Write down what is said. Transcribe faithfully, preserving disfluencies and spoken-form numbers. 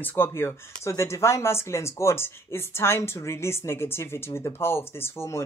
Scorpio. So the divine masculine's got, it's time to release negativity with the power of this full moon.